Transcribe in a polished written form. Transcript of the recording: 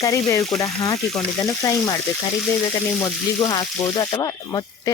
ಕರಿಬೇವು ಕೂಡ ಹಾಕಿಕೊಂಡು ಇದನ್ನು ಫ್ರೈ ಮಾಡಬೇಕು. ಕರಿಬೇವು ಬೇಕಾದ್ರೆ ನೀವು ಮೊದಲಿಗೂ ಹಾಕ್ಬೋದು ಅಥವಾ ಮತ್ತೆ.